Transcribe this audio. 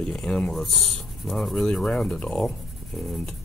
An animal that's not really around at all, and